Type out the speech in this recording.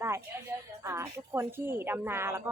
ได้ ทุกคนที่ดำนาแล้วก็